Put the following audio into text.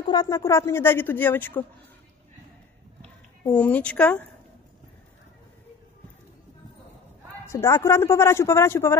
Аккуратно, аккуратно, не дави ту девочку. Умничка. Сюда, аккуратно поворачивай, поворачивай, поворачивай.